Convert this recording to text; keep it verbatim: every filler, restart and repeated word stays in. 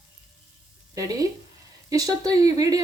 Ready. ಇಷ್ಟೊತ್ತು ಈ video.